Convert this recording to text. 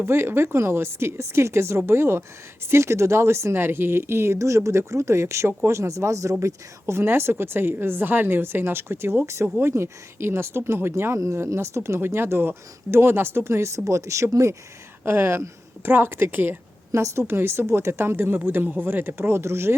Виконало, скільки зробило, стільки додалось енергії. І дуже буде круто, якщо кожна з вас зробить внесок у цей загальний оцей наш котілок сьогодні і наступного дня до наступної суботи, щоб ми практики наступної суботи, там, де ми будемо говорити про дружину.